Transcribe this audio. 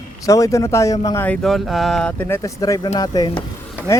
So ito na tayo mga idol, tinetest drive na natin. Ngayon.